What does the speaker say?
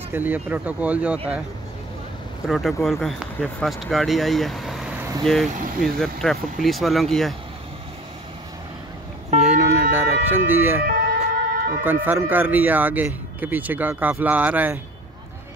इसके लिए प्रोटोकॉल जो होता है, प्रोटोकॉल का ये फर्स्ट गाड़ी आई है, ये इधर ट्रैफिक पुलिस वालों की है। ये इन्होंने डायरेक्शन दी है, वो कंफर्म कर रही है आगे के पीछे का काफिला आ रहा है।